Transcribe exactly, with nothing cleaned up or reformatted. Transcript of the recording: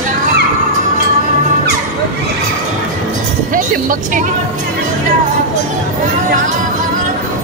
Timak.